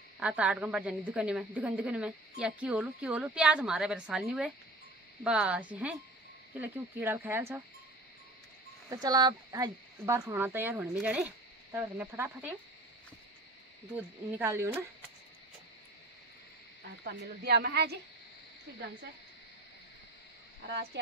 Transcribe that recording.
आ तो 8 घंटा जानी दुकान में, दुकान दुकान में या की होलू की होलू, प्याज हमारे बेर साल नहीं हुए बस हैं, किला क्यों कीड़ा खायल छ। तो चला अब आज बर्खा होना तैयार होने में जाने, तब मैं फटाफट दूध निकाल लियो ना। तब मिलो दिया में है जी ठीक ढंग से। और आज क्या।